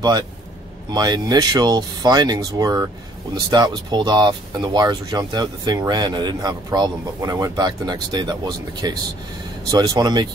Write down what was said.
But my initial findings were when the stat was pulled off and the wires were jumped out, the thing ran. I didn't have a problem. But when I went back the next day, that wasn't the case. So I just want to make